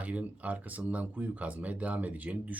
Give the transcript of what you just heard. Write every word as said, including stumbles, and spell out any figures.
Mahir'in arkasından kuyu kazmaya devam edeceğini düşünüyorum.